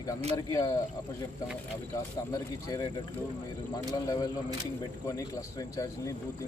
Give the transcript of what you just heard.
అందరికీ అప్పచెప్తాం. అవి కాస్త అందరికీ చేరేటట్లు మీరు మండలం లెవెల్లో మీటింగ్ పెట్టుకొని క్లస్టర్ ఇన్ఛార్జ్ని, బూత్.